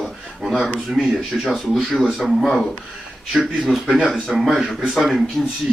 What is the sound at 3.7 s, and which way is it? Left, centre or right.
A man's voice, centre.